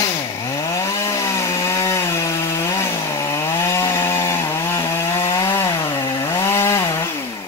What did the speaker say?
(no speech)